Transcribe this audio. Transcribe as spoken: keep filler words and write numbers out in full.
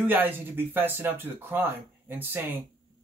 You guys need to be fessing up to the crime and saying,